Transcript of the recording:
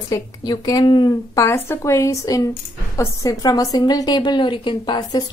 Like you can pass the queries from a single table, or you can pass this.